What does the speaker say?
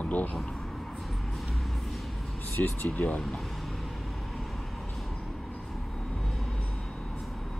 Он должен сесть идеально.